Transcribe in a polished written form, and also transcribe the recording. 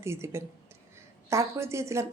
দিয়ে দিবেন। তারপরে দিয়ে দিলাম।